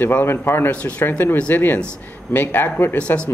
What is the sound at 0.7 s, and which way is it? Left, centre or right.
A man's voice, left.